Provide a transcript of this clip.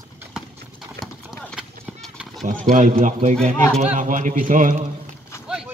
Pascual, block by Ganibo, nakuha ni Bison.